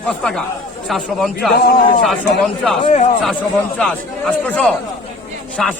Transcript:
5 টাকা, 750, 750, 750, 800, 700।